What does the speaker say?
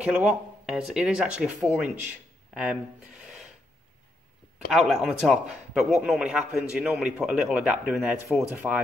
Kill A Watt. It is actually a 4-inch outlet on the top, but what normally happens, you normally put a little adapter in there, it's 4 to 5.